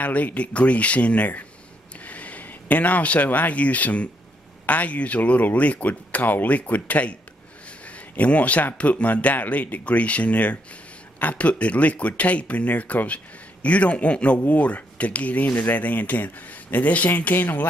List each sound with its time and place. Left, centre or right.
0.0 s speech: left